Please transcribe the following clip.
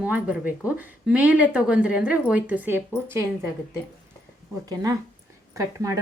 ಆಗಿ ಬರಬೇಕು. ಮೇಲೆ ತೊಗೊಂಡ್ರಿ ಅಂದರೆ ಹೋಯ್ತು, ಸೇಪು ಚೇಂಜ್ ಆಗುತ್ತೆ. ಓಕೆನಾ? ಕಟ್ ಮಾಡೋ.